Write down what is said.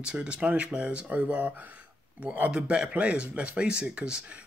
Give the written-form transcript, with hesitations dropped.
To the Spanish players over, well, other better players, let's face it, because